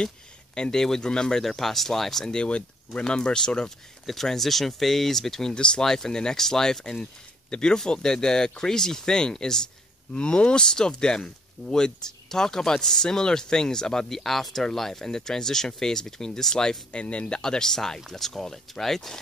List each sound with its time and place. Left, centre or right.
0.6 s speech: centre
1.6 s speech: centre
2.3 s speech: left
4.0 s speech: centre
5.5 s speech: left
17.4 s speech: centre